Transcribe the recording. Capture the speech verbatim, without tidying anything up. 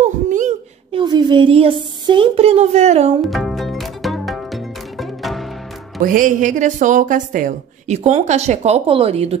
Por mim, eu viveria sempre no verão. O rei regressou ao castelo e, com o cachecol colorido.